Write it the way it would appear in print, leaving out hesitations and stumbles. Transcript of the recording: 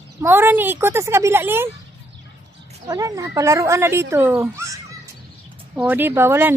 Maura ni ikot sa kabila, Lin. Wala na, palaruan na dito. O, di ba? Wala na.